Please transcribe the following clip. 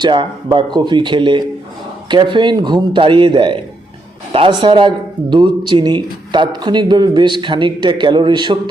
চা বা কফি খেলে ক্যাফেইন ঘুম তাড়িয়ে দেয়। তাছাড়া দুধ, চিনি তাৎক্ষণিকভাবে বেশ খানিকটা ক্যালোরি শক্তি।